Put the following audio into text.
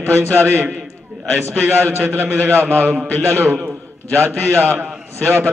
పోయినసారి ఎస్పీ గారి చేతుల మీదుగా మా పిల్లలు జాతీయ సేవా.